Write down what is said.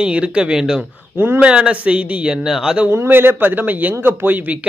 இருக்க வேண்டும். உண்மையான செய்தி என்ன, அதை உண்மையிலே பார்த்தீங்கன்னா நம்ம எங்கே போய் விற்க.